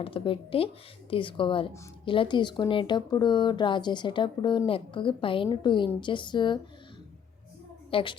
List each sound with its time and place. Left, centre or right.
0.0 s a woman's voice: left
7.9 s a woman's voice: left